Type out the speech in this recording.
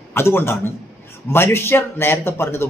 അതുകൊണ്ടാണ് മനുഷ്യർ നേരത്തെ പറഞ്ഞത്.